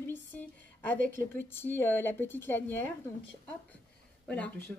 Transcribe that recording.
Celui-ci avec la petite lanière, donc hop, voilà.